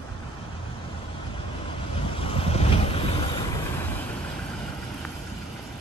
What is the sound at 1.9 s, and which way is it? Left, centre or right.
Boat, centre.